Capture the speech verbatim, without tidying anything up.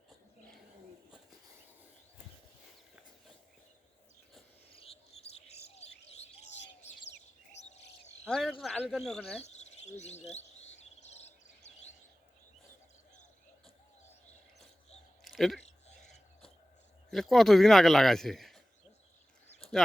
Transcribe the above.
হ্যাঁ, এরকম আলু কেন ওখানে ওই জিনিসটা। এটা এটা কতদিন আগে লাগাইছে?